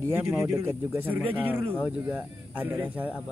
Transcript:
Dia mau dekat juga sama kau, kau juga ada rasa apa?